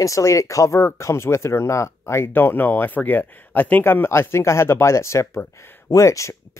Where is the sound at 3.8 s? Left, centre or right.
Left.